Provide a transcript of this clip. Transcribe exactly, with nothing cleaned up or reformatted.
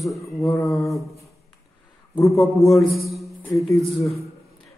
Group of words, it is.